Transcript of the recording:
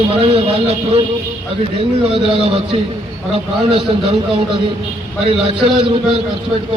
మన మీద వాలినప్పుడు అవి డెంగ్యూ వ్యాధిలాగా వచ్చి మన ప్రాణ నష్టం జరుగుతూ ఉంటుంది. మరి లక్షలాది రూపాయలు ఖర్చు పెట్టుకో.